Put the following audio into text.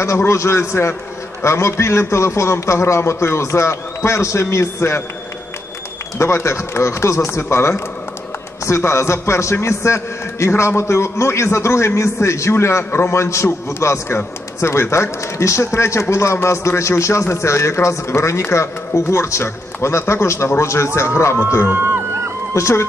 Нагороджується мобільним телефоном та грамотою за перше місце. Давайте, хто з вас Світлана? Світлана за перше місце і грамотою. Ну і за друге місце Юлія Романчук, будь ласка. Це ви, так? І ще третя була у нас, до речі, учасниця, якраз Вероніка Угорчак. Вона також нагороджується грамотою. Ну що,